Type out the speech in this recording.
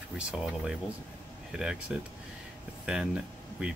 We saw all the labels, hit exit. Then we